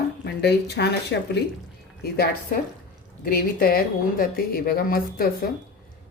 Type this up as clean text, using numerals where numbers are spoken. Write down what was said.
मंडळी, छान अशी आपली ही दाटसर ग्रेव्ही तयार होऊन जाते. हे बघा, मस्त असं.